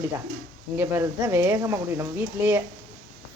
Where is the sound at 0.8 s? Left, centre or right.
Centre.